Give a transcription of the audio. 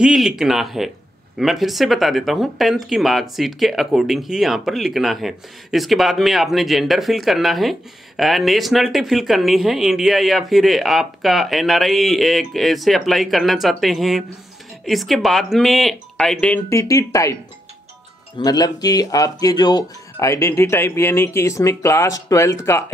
ही लिखना है। मैं फिर से बता देता हूं, 10th की मार्कशीट के अकॉर्डिंग ही यहां पर लिखना है। इसके बाद में आपने जेंडर फिल करना है, नेशनलिटी फिल करनी है, इंडिया या फिर आपका एनआरआई से अप्लाई करना चाहते हैं। इसके बाद में आइडेंटिटी टाइप, मतलब कि आपके जो आइडेंटिटी टाइप यानी कि इसमें क्लास 12th का।